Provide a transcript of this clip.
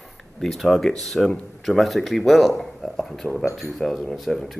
These targets dramatically well up until about 2007,